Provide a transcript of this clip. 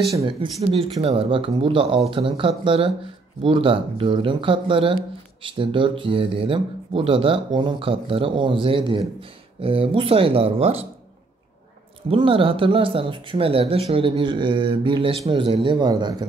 Birleşimi üçlü bir küme var. Bakın burada 6'nın katları, burada 4'ün katları, işte 4y diyelim. Burada da 10'un katları 10z diyelim. Bu sayılar var. Bunları hatırlarsanız kümelerde şöyle bir birleşme özelliği vardı arkadaşlar.